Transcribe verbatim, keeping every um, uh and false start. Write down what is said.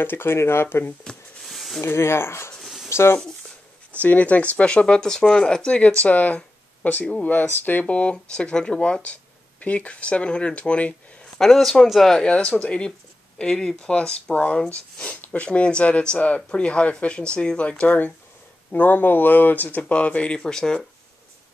Have to clean it up and yeah. So, see anything special about this one? I think it's uh, let's see, ooh, uh, stable six hundred watts, peak seven hundred twenty. I know this one's uh, yeah, this one's eighty, eighty plus bronze, which means that it's uh, pretty high efficiency. Like during normal loads, it's above eighty percent.